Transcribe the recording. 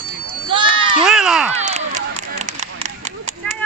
对了。